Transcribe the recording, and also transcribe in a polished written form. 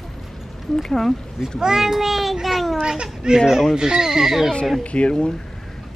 Okay. These too big. Yeah. I wonder if there's a key there, certain kid one.